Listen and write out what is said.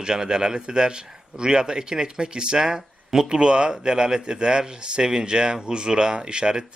Olacağına delalet eder. Rüyada ekin ekmek ise mutluluğa delalet eder, sevince, huzura işarettir.